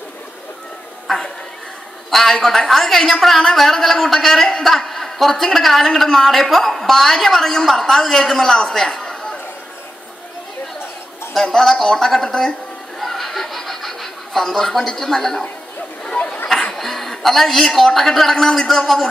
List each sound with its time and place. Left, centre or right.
2.0 s a woman's voice: centre
9.0 s a sound: centre
11.6 s a woman's voice: centre
13.0 s chuckle: centre
16.0 s chatter: left
16.7 s chuckle: centre
17.7 s a woman's voice: centre